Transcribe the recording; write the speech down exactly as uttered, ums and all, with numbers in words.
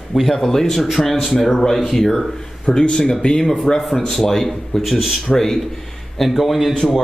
We have a laser transmitter right here producing a beam of reference light, which is straight, and going into our